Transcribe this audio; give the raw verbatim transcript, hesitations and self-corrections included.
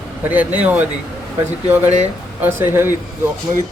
ફરિયાદ નહીં હોવાથી પછી ત્યાં આગળ અસહ્ય જોખમી.